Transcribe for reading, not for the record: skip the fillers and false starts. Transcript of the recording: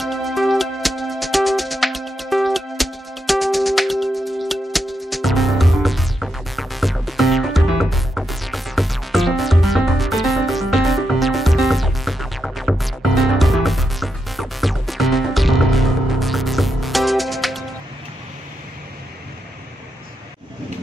(no speech)